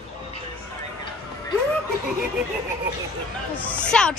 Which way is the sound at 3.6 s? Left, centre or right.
Centre.